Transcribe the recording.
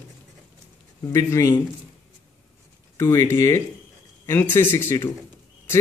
Between 288 and 362.